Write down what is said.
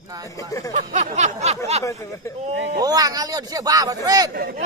Oh, ngalih dhisik, Mbah, Mas Urip.